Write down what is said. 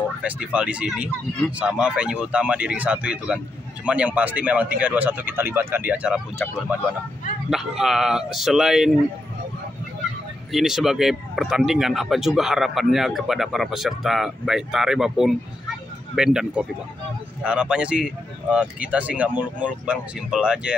Festival di sini sama venue utama di ring 1 itu kan. Cuman yang pasti memang 321 kita libatkan di acara Puncak 2526. Nah, selain ini sebagai pertandingan, apa juga harapannya kepada para peserta baik tari maupun band dan kopi, Bang? Harapannya sih kita sih nggak muluk-muluk, Bang, simple aja.